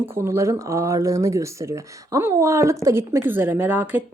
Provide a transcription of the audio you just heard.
Konuların ağırlığını gösteriyor. Ama o ağırlık da gitmek üzere, merak etmeyin.